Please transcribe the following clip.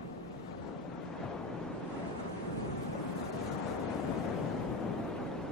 (no speech)